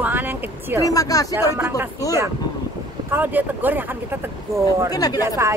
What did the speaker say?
Ruangan yang kecil. Terima kasih kalau itu Dalam rangka betul. sidang. Kalau dia tegur ya kan kita tegur. Mungkin lagi biasa.